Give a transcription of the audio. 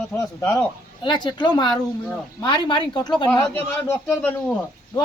થોડો સુધારો. એટલે કેટલો મારું હું મારી મારીને કટલો કરી નાખું. પાછો કે મારે ડોક્ટર બનવું હોય.